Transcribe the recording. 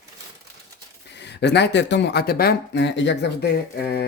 Ви знаєте, в тому АТБ, як завжди,